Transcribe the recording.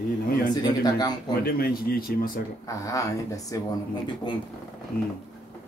Maserengeta ga Mukono. Mbadde manyi kiri eky'e Masaka. Aha, nedda ssebo, wano kumpi kumpi.